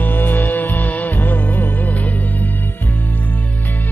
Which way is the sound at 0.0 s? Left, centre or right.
Left.